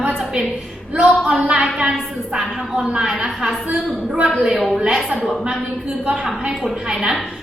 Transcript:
ว่าจะเป็นโลกออนไลน์การสื่อสารทางออนไลน์นะคะ ซึ่งรวดเร็วและสะดวกมากยิ่งขึ้นก็ทำให้คนไทยนั้น